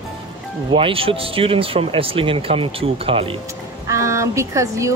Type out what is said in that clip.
Why should students from Esslingen come to Cali? Because you